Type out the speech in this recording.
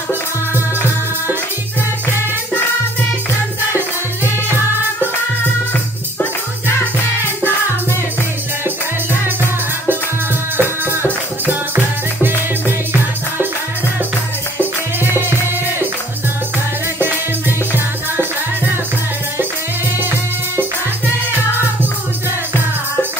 देवां। इक कैंह्दा में चंदन लेआ देवां, दूजा कैंह्दा में तिलक लगा देवां। दोनों करगे मैया दा लड़ फड़ के, दोनों करगे मैया दा लड़ फड़ के, कदे आपू जगा।